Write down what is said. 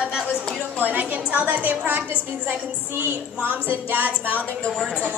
That was beautiful, and I can tell that they practiced because I can see moms and dads mouthing the words along.